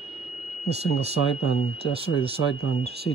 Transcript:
The single sideband, the sideband.